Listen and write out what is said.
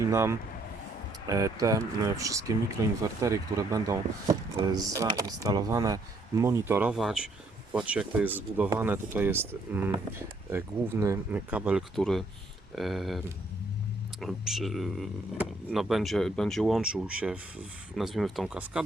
Nam te wszystkie mikroinwertery, które będą zainstalowane, monitorować. Zobaczcie, jak to jest zbudowane. Tutaj jest główny kabel, który no, będzie łączył się, nazwijmy, w tą kaskadę.